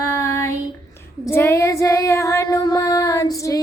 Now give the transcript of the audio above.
Jaya Jaya Hanuman.